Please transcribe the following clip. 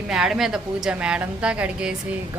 మేడ మీద పూజ, మేడంతా కడిగేసి.